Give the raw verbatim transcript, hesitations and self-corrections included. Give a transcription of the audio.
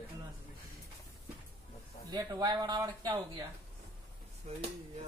Let y बराबर क्या हो गया? सही।